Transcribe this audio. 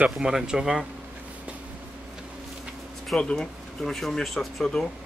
Ta pomarańczowa z przodu, którą się umieszcza z przodu.